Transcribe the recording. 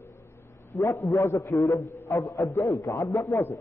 What was a period of a day, God? What was it?